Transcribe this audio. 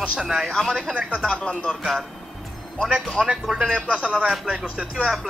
সমস্যা নাই। আমার এখানে একটা দারোয়ান দরকার। অনেক অনেক golden A plus আলাদা অ্যাপ্লাই করছে, তুইও অ্যাপ্লাই।